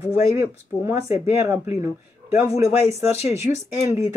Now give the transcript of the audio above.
Vous voyez, pour moi, c'est bien rempli, non? Donc, vous le voyez, sachet juste 1 litre.